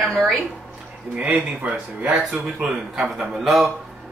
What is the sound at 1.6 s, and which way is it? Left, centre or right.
Speech, right.